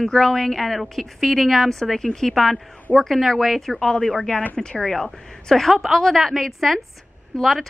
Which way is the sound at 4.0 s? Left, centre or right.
Centre.